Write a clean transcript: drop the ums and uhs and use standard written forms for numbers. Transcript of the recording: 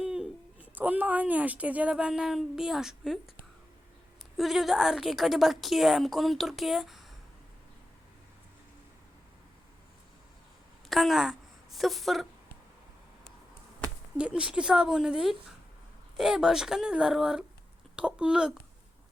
Onunla aynı yaştayız ya da benden bir yaş büyük. %100 erkek, hadi bakayım. Konum Türkiye. Kanka 0 72 abone değil. Başka neler var? Topluluk.